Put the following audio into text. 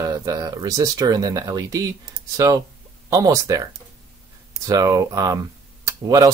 the resistor and then the LED. So almost there. So what else?